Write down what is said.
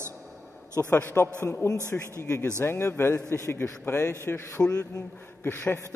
So verstopfen unzüchtige Gesänge, weltliche Gespräche, Schulden, Geschäfte.